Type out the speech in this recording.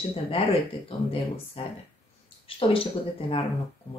Da verujete tom delu sebe. Što više budete naravno komunicirali.